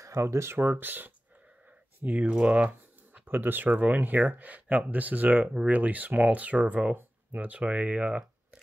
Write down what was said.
How this works, you put the servo in here. Now this is a really small servo, that's why.